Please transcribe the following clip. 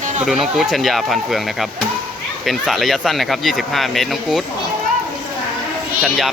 มาดูน้องกู๊ดชัญญาพันเฟืองนะครับ เป็นสระระยะสั้นนะครับ 25 เมตร น้องกู๊ด ชัญญา